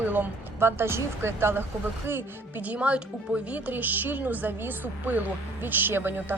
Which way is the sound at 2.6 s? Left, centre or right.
Right.